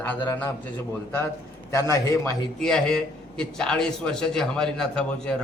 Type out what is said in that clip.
आदरानं आमच्याशी बोलतात. त्यांना हे माहिती आहे की 40 वर्षाची हमारी नाथाभाऊची.